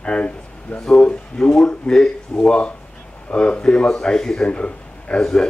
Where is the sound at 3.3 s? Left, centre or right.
Centre.